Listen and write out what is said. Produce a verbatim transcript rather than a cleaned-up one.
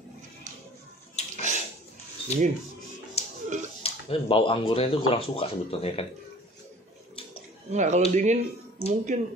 Dingin. Ini bau anggurnya itu kurang suka sebetulnya kan. Enggak, kalau dingin mungkin.